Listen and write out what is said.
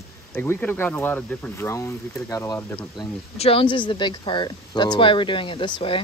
Like, we could have gotten a lot of different drones. We could have got a lot of different things. Drones is the big part. So, that's why we're doing it this way.